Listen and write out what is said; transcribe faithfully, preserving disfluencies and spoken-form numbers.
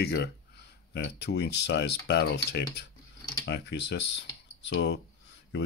Bigger uh, two inch size barrel shaped eyepieces. So you will